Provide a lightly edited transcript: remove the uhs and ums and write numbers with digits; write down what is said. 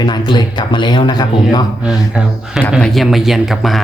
นานก็เลยกลับมาแล้วนะครับผมเนาะ ครับ กลับมาเยี่ยมมาเยียนกลับมาหา